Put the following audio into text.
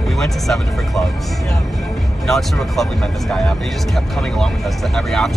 We went to 7 different clubs. Yeah. Not sure what club we met this guy at, but he just kept coming along with us to every after.